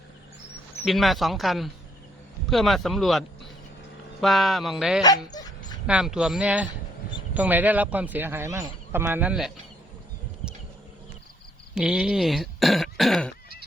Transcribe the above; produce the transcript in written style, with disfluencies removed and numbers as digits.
บินมาสองคัน เพื่อมาสำรวจ ว่าหมองได้น้ำท่วมเนี่ย ตรงไหนได้รับความเสียหายมั่งประมาณนั้นแหละ นี่